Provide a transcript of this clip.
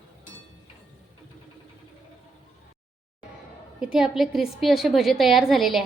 इथे आपले क्रिस्पी असे भजे तयार झालेले आहेत.